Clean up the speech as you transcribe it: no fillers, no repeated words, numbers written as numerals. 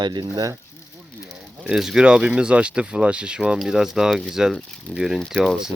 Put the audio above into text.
Elinde. Özgür abimiz açtı flaşı, şu an biraz daha güzel görüntü alsın.